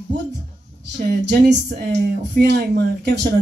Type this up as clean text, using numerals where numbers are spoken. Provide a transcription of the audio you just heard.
עיבוד שג'ניס הופיעה עם ההרכב של.